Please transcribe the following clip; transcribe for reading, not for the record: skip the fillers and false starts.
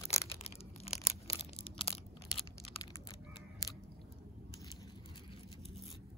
(no speech)